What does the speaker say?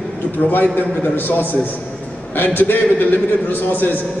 to provide them with the resources. And today, with the limited resources,